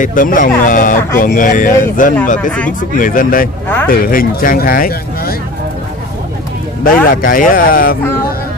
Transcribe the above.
Tấm lòng của người dân và cái sự bức xúc người dân đây. Tử hình Trang Thái. Đây là cái.